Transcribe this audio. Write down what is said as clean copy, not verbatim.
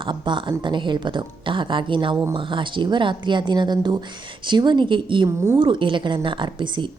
ಹಬ್ಬ ಅಂತಲೇ ಹೇಳ್ಬೋದು. ಹಾಗಾಗಿ ನಾವು ಮಹಾಶಿವರಾತ್ರಿಯ ದಿನದಂದು ಶಿವನಿಗೆ ಈ 3 ಎಲೆಗಳನ್ನು ಅರ್ಪಿಸಿ.